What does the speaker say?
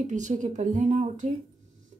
पीछे के पल्ले ना उठे।